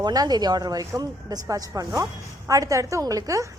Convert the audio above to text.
1ஆம் தேதி ஆர்டர் வரைக்கும் டிஸ்பேச் பண்ணுறோம். அடுத்தடுத்து உங்களுக்கு.